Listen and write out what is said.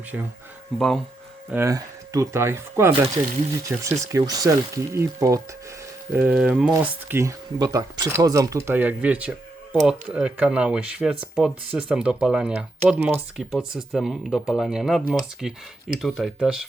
Się bał tutaj wkładać. Jak widzicie, wszystkie uszczelki i pod mostki, bo tak, przychodzą tutaj, jak wiecie, pod kanały świec, pod system dopalania pod mostki, pod system dopalania nad mostki i tutaj też.